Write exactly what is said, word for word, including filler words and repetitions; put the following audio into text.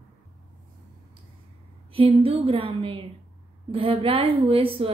हिंदू ग्रामीण घबराए हुए स्वर।